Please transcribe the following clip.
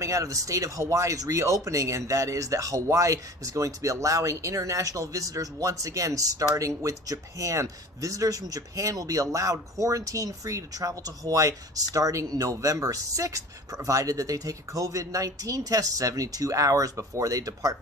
Out of the state of Hawaii's reopening, and that is that Hawaii is going to be allowing international visitors once again, starting with Japan. Visitors from Japan will be allowed quarantine-free to travel to Hawaii starting November 6th, provided that they take a COVID-19 test 72 hours before they depart.